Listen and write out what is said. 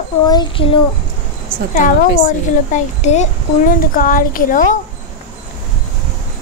1 kilo. ரவை 1 kilo packet, உளுந்து 1/4 kilo.